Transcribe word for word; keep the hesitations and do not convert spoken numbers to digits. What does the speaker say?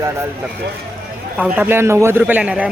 पावटा आपल्याला नव्वद रुपयाला येणार आहे.